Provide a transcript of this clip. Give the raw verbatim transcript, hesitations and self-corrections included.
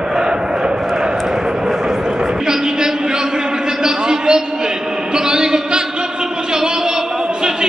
Kilka dni temu grał w reprezentacji Łotwy. To na niego tak dobrze podziałało, że dziś